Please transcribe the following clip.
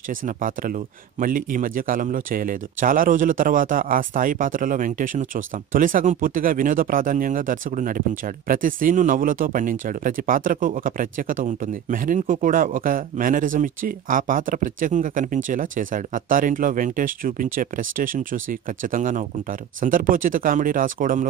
చేసిన పాత్రలు మళ్ళీ ఈ మధ్య కాలంలో చేయలేదు. చాలా రోజుల తర్వాత ఆ స్థాయి పాత్రలో వెంకటేష్ను చూస్తాం. తొలి సగం పూర్తిగా వినోద ప్రాధాన్యంగా దర్శకుడు నడిపించాడు. ప్రతి సీను నవ్వులతో పండించాడు. ప్రతి పాత్రకు ఒక ప్రత్యేకత ఉంటుంది. మెహరీన్ కు కూడా ఒక మేనరిజం ఇచ్చి ఆ పాత్ర ప్రత్యేకంగా కనిపించేలా చేశాడు. అత్తారింట్లో వెంకటేష్ చూపించే ప్రెస్టేషన్ చూసి ఖచ్చితంగా నవ్వుకుంటారు. సందర్భోచిత కామెడీ రాసుకోవడంలో